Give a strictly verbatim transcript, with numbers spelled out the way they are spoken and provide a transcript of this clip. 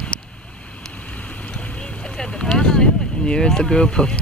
And here's a group of